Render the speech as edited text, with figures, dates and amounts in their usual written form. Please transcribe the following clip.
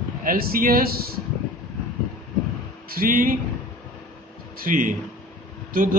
LCS 3 3। तो।